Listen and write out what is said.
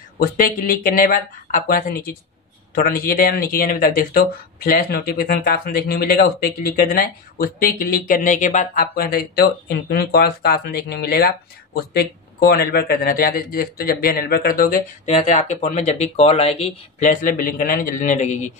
उस पर क्लिक करने के बाद आपको यहाँ से नीचे थोड़ा नीचे चले जाना, नीचे जाने के बाद आप देखते हो फ्लैश नोटिफिकेशन का ऑप्शन देखने को मिलेगा, उस पर क्लिक कर देना है। उस पर क्लिक करने के बाद आपको यहाँ देखते हो इनकमिंग कॉल्स का ऑप्शन देखने को मिलेगा, उस पर को अनेबल कर देना है। तो यहाँ से देखते हो जब भी अनेबल कर दोगे तो यहाँ से आपके फ़ोन में जब भी कॉल आएगी flash light blink करना जलने लगेगी।